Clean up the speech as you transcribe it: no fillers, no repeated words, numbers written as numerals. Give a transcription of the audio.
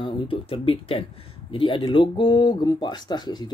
Untuk terbitkan. Jadi ada logo Gempak Starz kat situ.